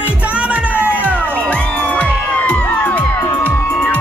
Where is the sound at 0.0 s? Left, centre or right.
Right.